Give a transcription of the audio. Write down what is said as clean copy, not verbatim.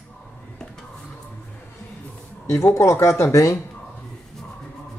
E vou colocar também.